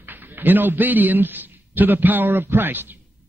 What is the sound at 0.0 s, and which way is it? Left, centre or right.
A man's voice, right.